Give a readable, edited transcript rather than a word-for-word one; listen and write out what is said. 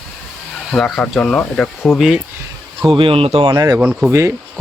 রাখার জন্য। এটা খুবই খুবই উন্নত মানের এবং খুবই।